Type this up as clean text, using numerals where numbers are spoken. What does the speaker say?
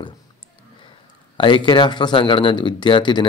ഐക്യരാഷ്ട്ര സംഘടന വിദ്യാർത്ഥി ദിന.